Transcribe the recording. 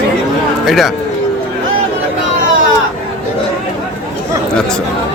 এটা আচ্ছা।